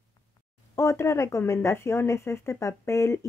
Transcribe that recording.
Otra recomendación es este papel.